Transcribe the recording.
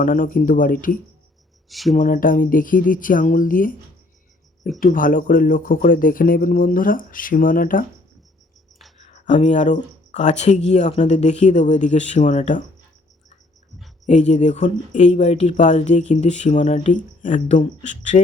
বানানো কিন্তু বাড়িটি। সীমানাটা আমি দেখিয়ে দিচ্ছি আঙুল দিয়ে, একটু ভালো করে লক্ষ্য করে দেখে নেবেন বন্ধুরা সীমানাটা। আমি আরও কাছে গিয়ে আপনাদের দেখিয়ে দেবো এদিকের সীমানাটা। এই যে দেখুন, এই বাড়িটির পাশ দিয়ে কিন্তু সীমানাটি একদম স্ট্রেট।